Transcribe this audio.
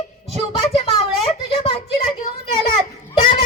शिवबाचे मावळे तुझ्या भाचीला घेऊन गेल्यात. त्या.